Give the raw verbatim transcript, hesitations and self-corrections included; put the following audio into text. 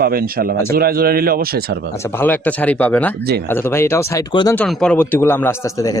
পাবে ইনশাল্লাহ ভাই, জোড়ায় জোড়ায় নিলে অবশ্যই ছাড় পাবে। আচ্ছা, ভালো একটা ছাড়ই পাবে না? জি ভাই। আচ্ছা, তো ভাই এটাও সাইড করে দেন, চলুন পরবর্তীগুলো আমরা আস্তে আস্তে দেখে।